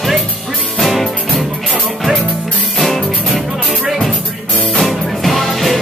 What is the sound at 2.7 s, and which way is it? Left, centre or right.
Music, centre.